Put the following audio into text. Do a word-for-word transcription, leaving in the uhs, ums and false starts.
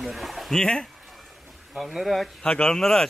Niye? Karnları aç. Ha, karınları aç.